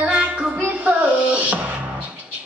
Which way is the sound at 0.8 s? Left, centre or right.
Right.